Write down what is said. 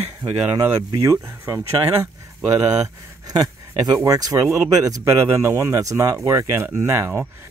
We got another beaut from China, but if it works for a little bit, it's better than the one that's not working now.